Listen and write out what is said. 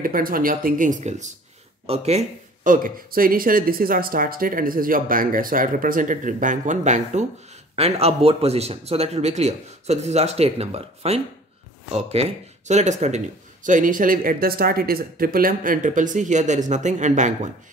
Depends on your thinking skills. Okay. Okay. So initially this is our start state and this is your bank, guys. So I represented bank 1, bank 2 and our board position. So that will be clear. So this is our state number. Fine. Okay. So let us continue. So initially at the start it is triple M and triple C. Here there is nothing and bank 1.